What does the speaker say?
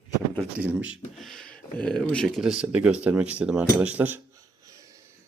24 değilmiş. Bu şekilde size de göstermek istedim arkadaşlar.